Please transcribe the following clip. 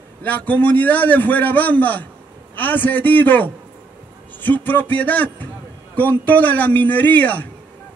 La comunidad de Fuerabamba ha cedido su propiedad con toda la minería.